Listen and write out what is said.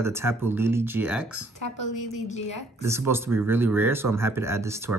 The Tapu Lele GX. Tapu Lele GX. This is supposed to be really rare, so I'm happy to add this to our